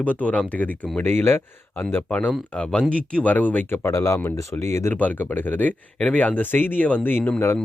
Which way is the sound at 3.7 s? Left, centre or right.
Left.